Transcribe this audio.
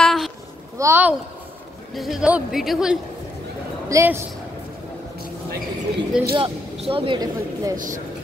Wow, this is a beautiful place. This is a so beautiful place.